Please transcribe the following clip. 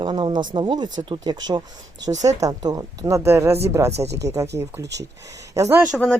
Вона у нас на вулиці, тут якщо щось це, то треба розібратися тільки, як її включити. Я знаю, що вона.